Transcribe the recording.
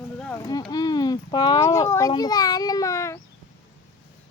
ம், பாவம் குழந்தை. வேணுமா?